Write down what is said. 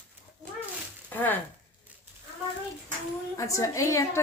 হ্যাঁ। আচ্ছা, এই একটা।